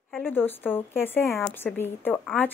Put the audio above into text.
Hello दोस्तों, कैसे हैं आप सभी। तो आज